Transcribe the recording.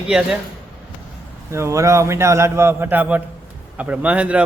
ગયા છે. વરાવા મીંડા લાડવા ફટાફટ. આપણે મહેન્દ્ર.